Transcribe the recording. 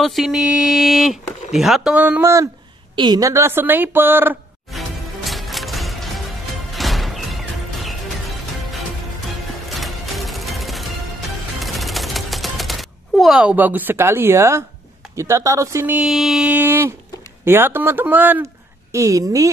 Sini. Lihat teman-teman, ini adalah sniper. Wow, bagus sekali ya. Kita taruh sini. Lihat teman-teman, ini